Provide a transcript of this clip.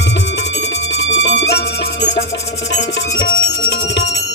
(no speech)